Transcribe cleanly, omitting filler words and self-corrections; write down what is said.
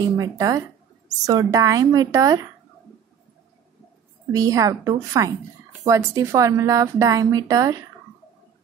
So diameter we have to find. What's the formula of diameter?